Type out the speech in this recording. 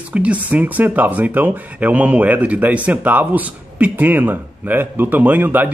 De 5 centavos. Então é uma moeda de 10 centavos pequena, né? Do tamanho da de